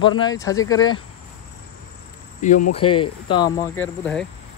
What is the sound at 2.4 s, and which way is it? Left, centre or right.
Speech, left.